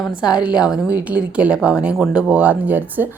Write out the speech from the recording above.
അവൻ സാരില്ല, അവനും വീട്ടിലിരിക്കുകയല്ലേ, അപ്പോൾ അവനെയും കൊണ്ടുപോകാമെന്ന് വിചാരിച്ച്.